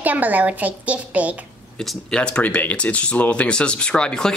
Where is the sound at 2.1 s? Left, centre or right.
Centre.